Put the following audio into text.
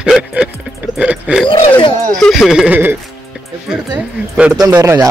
ഇപ്പൊ എടുത്തോണ്ട് പറഞ്ഞ ഞാൻ.